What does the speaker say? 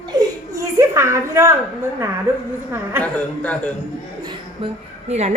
25พี่น้องเบิ่งหนาด้วย25 ตาเหิงตาเหิง เบิ่งนี่แหละ